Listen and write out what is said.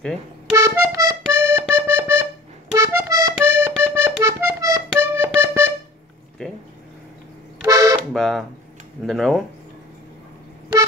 Ok. Ok. Va de nuevo.